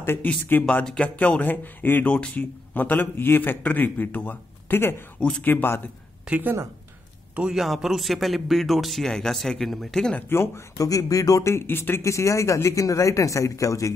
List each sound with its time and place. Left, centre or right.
0.0 s speech: left
6.2 s a woman's voice: centre
7.3 s speech: centre
10.3 s speech: left
10.8 s speech: left
12.0 s speech: left